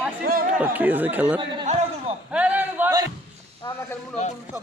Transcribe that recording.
বাকি আছে খেলার।